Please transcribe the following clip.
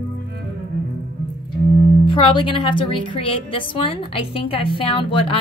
Probably gonna have to recreate this one. I think I found what